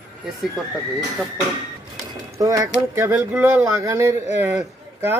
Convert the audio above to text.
AC করতে হবে, stop করো। তো এখন কেবলগুলো লাগানোর কাজ।